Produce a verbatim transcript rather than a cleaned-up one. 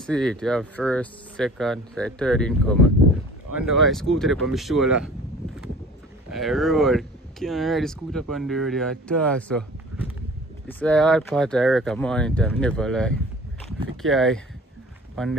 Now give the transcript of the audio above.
See it, you have first, second, third income. I wonder why scooter up on my shoulder. I road. Can't ride the scooter up on the road at all, so this is the hard part I reckon morning time, never lie. If you carry on the